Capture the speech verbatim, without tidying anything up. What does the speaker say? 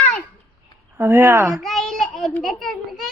അതെയാ? കയ്യിൽ എന്റെ.